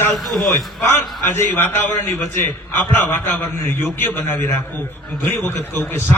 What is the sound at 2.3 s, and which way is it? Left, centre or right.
A man's voice, left.